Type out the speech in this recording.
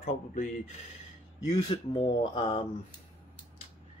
Probably use it more.